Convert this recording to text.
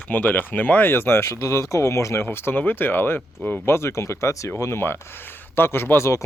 Моделях немає. Я знаю, що додатково можна його встановити, але в базовій комплектації його немає. Також базова